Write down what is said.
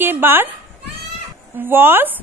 के बाद वॉज।